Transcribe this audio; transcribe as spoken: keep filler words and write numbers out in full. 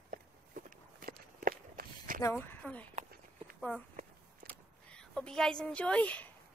No? Okay. Well, hope you guys enjoy.